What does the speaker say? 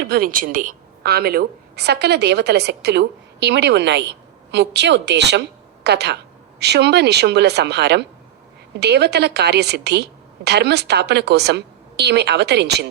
ఆవిర్భవించింది. ఆమెలో సకల దేవతల శక్తులు ఇమిడి ఉన్నాయి. ముఖ్య ఉద్దేశం కథ: శుంభ నిశుంభుల సంహారం, దేవతల కార్యసిద్ధి, ధర్మస్థాపన కోసం ఈమె అవతరించింది.